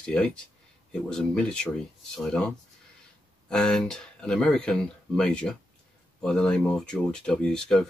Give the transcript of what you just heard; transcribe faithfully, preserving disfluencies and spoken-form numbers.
It was a military sidearm, and an American major by the name of George W. Schofield.